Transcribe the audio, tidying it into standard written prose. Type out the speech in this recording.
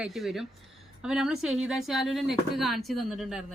ആയിട്ട് വരും. അപ്പൊ നമ്മൾ ഷഹീദ ശാലുവിന്റെ നെക്ക് കാണിച്ചു തന്നിട്ടുണ്ടായിരുന്നു.